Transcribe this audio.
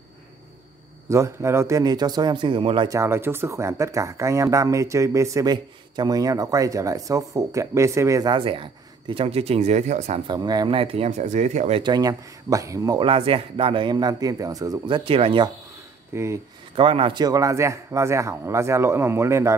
Rồi, lời đầu tiên thì cho số em xin gửi một lời chào, lời chúc sức khỏe tất cả các anh em đam mê chơi BCB. Chào mừng anh em đã quay trở lại shop phụ kiện BCB giá rẻ. Thì trong chương trình giới thiệu sản phẩm ngày hôm nay thì em sẽ giới thiệu về cho anh em 7 mẫu laser đang được em đang tin tưởng sử dụng rất chi là nhiều. Thì các bác nào chưa có laser, laser hỏng, laser lỗi mà muốn lên đời.